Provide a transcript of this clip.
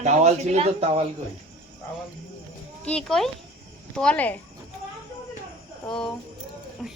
Towel ছিল তো, towel কই? কি কই তোয়ালে তো।